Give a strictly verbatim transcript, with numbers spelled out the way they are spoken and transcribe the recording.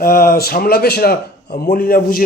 সামলাবে সেটা মলিনা বুঝে।